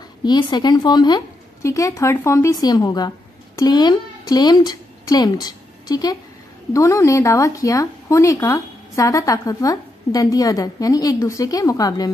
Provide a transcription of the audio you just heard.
ये second form है, ठीक है। थर्ड फॉर्म भी सेम होगा, claim, claimed, claimed, ठीक है। दोनों ने दावा किया होने का ज्यादा ताकतवर then the other, यानी एक दूसरे के मुकाबले में।